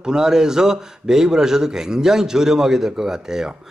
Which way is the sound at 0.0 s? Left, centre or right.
Centre.